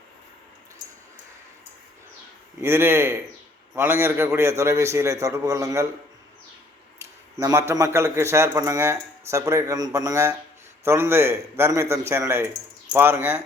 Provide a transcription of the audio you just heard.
இதிலே வழங்க இருக்கக்கூடிய தொலைபேசியிலே தொடர்பு கொள்ளுங்கள். இந்த மற்ற மக்களுக்கு ஷேர் பண்ணுங்கள், சப்ஸ்கிரைப் பண்ணுங்கள். தொடர்ந்து தர்மயுத்தம் சேனலை பாருங்கள்.